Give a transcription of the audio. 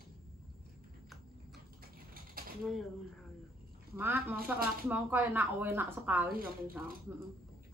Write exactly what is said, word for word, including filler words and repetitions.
Mak, masak lap semangka enak, oh enak sekali ya pemirsa. Heeh.